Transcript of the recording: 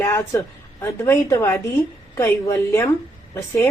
अद्वैतवादी कैवल्यम असे.